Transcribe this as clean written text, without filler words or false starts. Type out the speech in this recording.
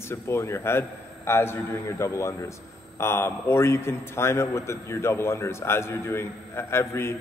Simple in your head as you're doing your double unders. Or you can time it with your double unders as you're doing every